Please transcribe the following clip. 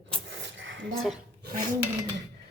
ச்சே.